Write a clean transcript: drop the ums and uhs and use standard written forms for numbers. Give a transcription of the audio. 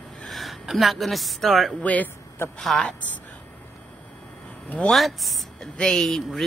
I'm not going to start with the pots. Once they